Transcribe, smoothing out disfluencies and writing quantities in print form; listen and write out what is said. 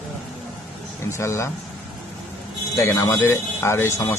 ইনশাল্লাহ। দেখেন আমাদের আর এই সমস্যা।